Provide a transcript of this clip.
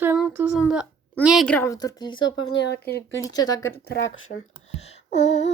Czemu tu są Nie gram w Tortilli, to pewnie jakieś glitche traction. O.